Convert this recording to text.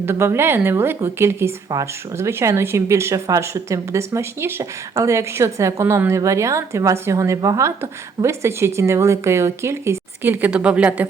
Добавляю невелику кількість фаршу. Звичайно, чим більше фаршу, тим буде смачніше, але якщо це економний варіант і у вас його небагато, вистачить і невелика його кількість. Скільки додати.